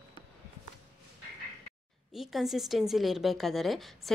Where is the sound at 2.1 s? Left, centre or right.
Centre.